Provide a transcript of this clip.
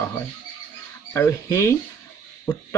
হয়। আৰু সেই উত্তম।